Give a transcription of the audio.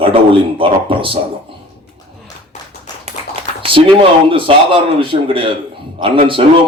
கடவுளின் வரப்பிரசாதம். சினிமா வந்து சாதாரண விஷயம் கிடையாது. அண்ணன் செல்வம்.